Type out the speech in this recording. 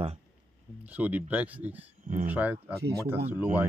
So the best is you try as much as to lower.